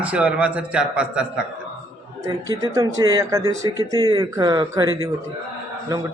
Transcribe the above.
शिवायला मात्र 4-5 तास लागतात. ते किती तुमची एका दिवशी किती खरेदी होती लंगोट?